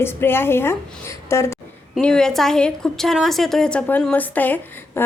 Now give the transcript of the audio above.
Spray आहे हा, तर निव्याचा आहे. खूप छान वास येतो ह्याचा पण, मस्त आहे.